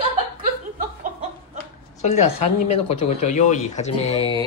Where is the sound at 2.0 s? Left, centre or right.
Centre.